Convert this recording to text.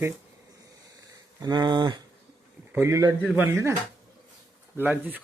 आणि पहिली लांचीच बनली ना, लांचीच.